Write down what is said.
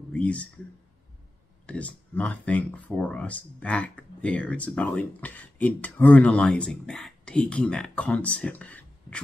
Reason. There's nothing for us back there. It's about internalizing that, taking that concept,